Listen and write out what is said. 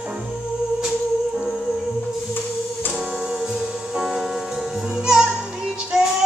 And each day.